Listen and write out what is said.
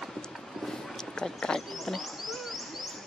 កាច់កាច់ទៅនេះ។